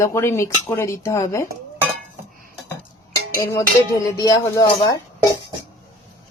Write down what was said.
করে মিক্স করে দিতে হবে। এর মধ্যে ঢেলে দেওয়া হলো আবার।